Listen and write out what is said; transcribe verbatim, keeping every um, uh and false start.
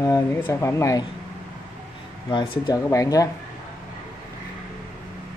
những cái sản phẩm này. Rồi xin chào các bạn nhé.